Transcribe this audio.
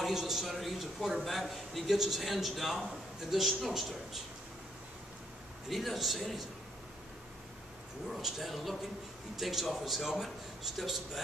He's a center, he's a quarterback, and he gets his hands down, and this snow starts. And he doesn't say anything. And we're all standing looking. He takes off his helmet, steps back.